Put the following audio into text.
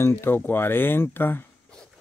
140.